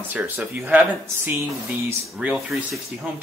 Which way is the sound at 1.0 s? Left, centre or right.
Right.